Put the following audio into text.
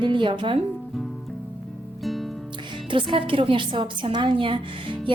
Liliowym. Truskawki również są opcjonalnie. Ja